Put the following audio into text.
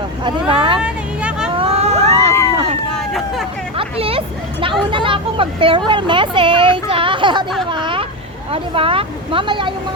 Ah, di ba? Ah, naiyak ako. Oh. At least, nauna na akong mag-farewell message. Ah, di ba? Ah, di ba? Mamaya yung mga